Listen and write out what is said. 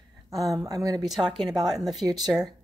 I'm going to be talking about in the future.